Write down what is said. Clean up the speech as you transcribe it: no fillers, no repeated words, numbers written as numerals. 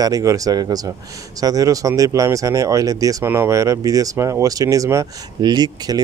जारी गरिसकेको छ। साथीहरू, सन्दीप लामिछाने अहिले देशमा नभएर विदेशमा वेस्ट इन्डिजमा लिग खेलि।